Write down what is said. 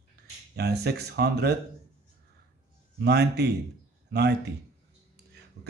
يعني 619 90.